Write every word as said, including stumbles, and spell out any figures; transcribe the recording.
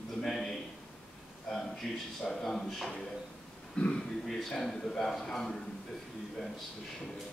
The many um, duties I've done this year. We, we attended about a hundred and fifty events this year.